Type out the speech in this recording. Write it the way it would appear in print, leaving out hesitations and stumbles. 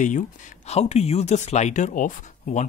You how to use the slider of